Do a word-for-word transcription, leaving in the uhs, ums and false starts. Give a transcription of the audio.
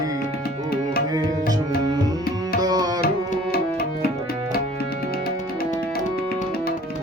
ওহে সুন্দর।